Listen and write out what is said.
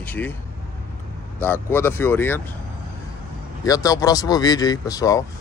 Da cor da Fiorino. E até o próximo vídeo aí, pessoal.